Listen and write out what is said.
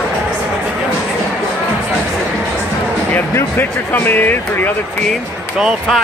We have new pitcher coming in for the other team. It's all tied.